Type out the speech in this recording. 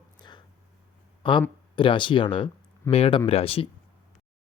ആ രാശിയാണ് മേടം രാശി.